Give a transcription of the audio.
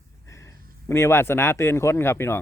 มื้อนี้วาสนาตื่นคนครับพี่น้อง